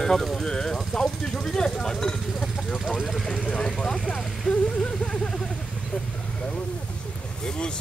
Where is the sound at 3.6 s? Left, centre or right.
Centre.